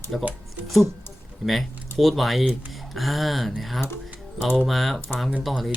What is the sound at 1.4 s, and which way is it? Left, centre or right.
Speech, centre.